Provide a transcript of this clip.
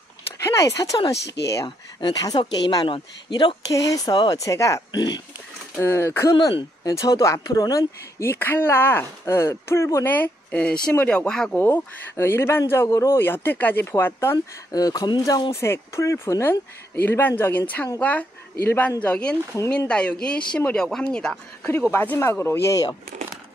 하나에 4,000원씩이에요. 5개 2만원. 이렇게 해서 제가 금은 저도 앞으로는 이 칼라 풀분에 심으려고 하고, 일반적으로 여태까지 보았던 검정색 풀분은 일반적인 창과 일반적인 국민다육이 심으려고 합니다. 그리고 마지막으로 얘요.